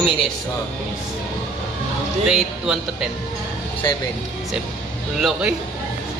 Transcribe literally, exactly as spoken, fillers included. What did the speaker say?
Minutes. Oh, minutes. Rate one to ten. seven. Seven. Laki.